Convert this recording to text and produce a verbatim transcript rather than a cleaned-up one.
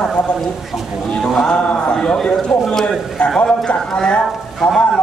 ากครับวันนี้ โอ้โหต้อง อ่าเดี๋ยวเดี๋ยวชมเลยเพราะเราจัดมาแล้วชาวบ้าน